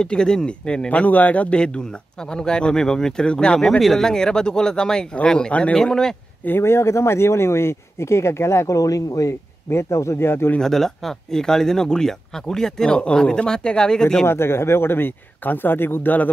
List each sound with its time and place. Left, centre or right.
0.0 s speech: centre
6.4 s speech: left
9.7 s speech: left
10.6 s speech: centre
14.2 s speech: left